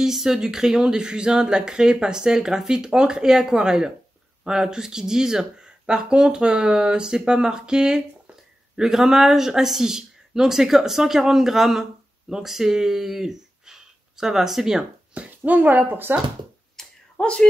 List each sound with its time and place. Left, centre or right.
0.0 s speech: centre
15.1 s speech: right
16.7 s finger snapping: centre